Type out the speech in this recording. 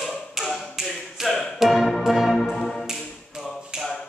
5, 6, 7. 3, 4, 5.